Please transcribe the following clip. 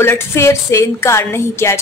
उलटफेर से इनकार नहीं किया।